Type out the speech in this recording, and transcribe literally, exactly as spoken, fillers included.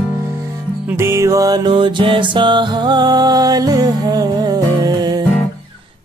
दीवानों जैसा हाल है।